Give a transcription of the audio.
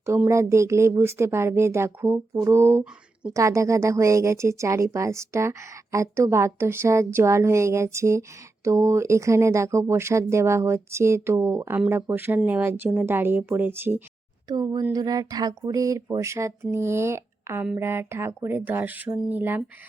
তোমরা দেখলেই বুঝতে পারবে। দেখো পুরো কাদা কাদা হয়ে গেছে চারিপাশটা, এত বাতাসার জল হয়ে গেছে। তো এখানে দেখো প্রসাদ দেওয়া হচ্ছে, তো আমরা প্রসাদ নেওয়ার জন্য দাঁড়িয়ে পড়েছি। তো বন্ধুরা, ঠাকুরের প্রসাদ নিয়ে আমরা ঠাকুরের দর্শন নিলাম।